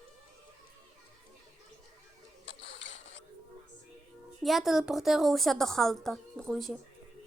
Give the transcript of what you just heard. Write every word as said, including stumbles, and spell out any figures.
Я телепортувався до Халта, друзі.